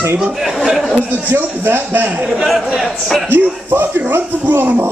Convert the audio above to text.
Table? Was the joke that bad? You fucker! I'm from Guatemala!